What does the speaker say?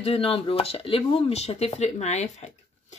Deux nombres واشقلبهم مش هتفرق معايا في حاجة.